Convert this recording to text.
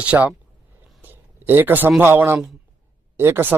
ఏక సంభావనం ఏక.